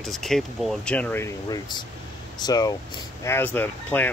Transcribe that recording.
Is capable of generating roots. So as the plant